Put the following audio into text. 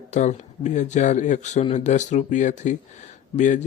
તલ 2110 રૂપિયાથી બે.